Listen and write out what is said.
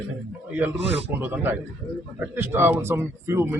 ಎಲ್ಲರೂ ಹೇಳ್ಕೊಂಡು ಹೋದಂಗೆ ಆಯ್ತು. ಅಟ್ಲೀಸ್ಟ್ ಆ ಒಂದು ಸಮ್ ಫ್ಯೂ.